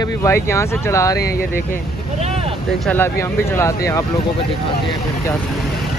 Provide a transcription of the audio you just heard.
अभी बाइक यहाँ से चला रहे हैं, ये देखें। तो इंशाल्लाह अभी हम भी चलाते हैं, आप लोगों को दिखाते हैं फिर क्या।